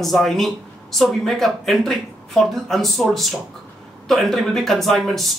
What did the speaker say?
Consignee. So we make up entry for the unsold stock. So entry will be consignment.